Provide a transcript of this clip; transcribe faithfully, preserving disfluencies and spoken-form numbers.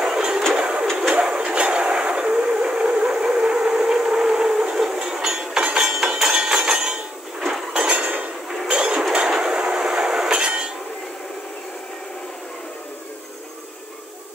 (no speech)